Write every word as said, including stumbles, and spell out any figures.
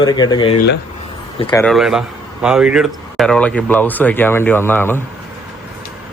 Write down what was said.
വരെ കേട്ട് കഴിഞ്ഞില്ല. ഈ കരോളയുടെ ആ വീഡിയോ എടുത്ത് കരോളയ്ക്ക് ബ്ലൗസ് വയ്ക്കാൻ വേണ്ടി വന്നതാണ്.